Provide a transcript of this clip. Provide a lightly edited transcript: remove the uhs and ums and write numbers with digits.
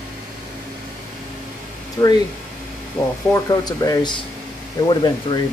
Four coats of base. It would have been three,